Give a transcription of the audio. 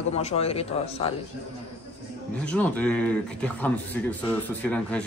Negu mažojoj ryto salėj? Nežinau, tai kai tiek fanų susirenka.